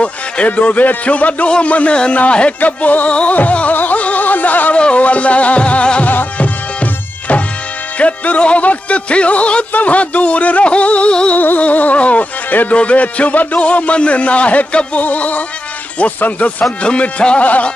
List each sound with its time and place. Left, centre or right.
0.0 s a man's voice: left
3.1 s a man's voice: left
3.7 s a sound: left
4.7 s music: left
9.7 s a man's voice: left
11.3 s music: left
12.7 s a man's voice: left
16.8 s a man's voice: left